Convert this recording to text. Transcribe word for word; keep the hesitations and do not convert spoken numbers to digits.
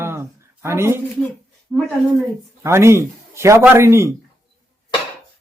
हा. आणि मटण नाहीच. आणि ह्या बारीनी.